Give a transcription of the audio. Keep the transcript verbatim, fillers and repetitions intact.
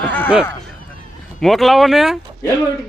મોકલાવો ને. હેલો.